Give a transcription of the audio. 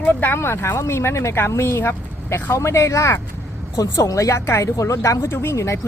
รถ dump อ่ะถามว่ามีไหมในอเมริกามีครับ แต่เขาไม่ได้ลากขนส่งระยะไกลทุกคนรถ dump เขาจะวิ่งอยู่ในพื้น